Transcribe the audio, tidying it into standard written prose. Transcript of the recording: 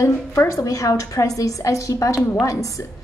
First, we have to press this SG button once.